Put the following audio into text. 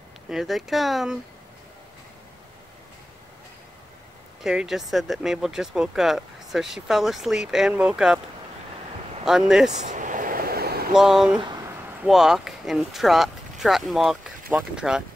Here they come. Carrie just said that Maebel just woke up. So she fell asleep and woke up on this long walk and trot, trot and walk, walk and trot.